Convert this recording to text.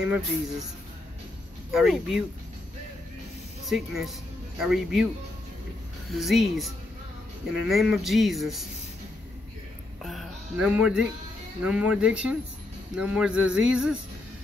Name of Jesus. I rebuke sickness. I rebuke disease. In the name of Jesus. No more addictions. No more diseases.